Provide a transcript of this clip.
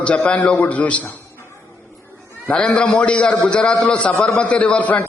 జపాన్లో కూడా చూసిన. నరేంద్ర మోడీ గారు గుజరాత్లో సబర్మతి రివర్ ఫ్రంట్.